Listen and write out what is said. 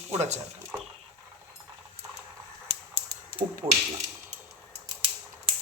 കൂടെ ചേർക്കണം. ഉപ്പ് ഇടണം.